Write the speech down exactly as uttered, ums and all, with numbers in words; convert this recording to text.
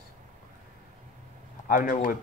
I've never really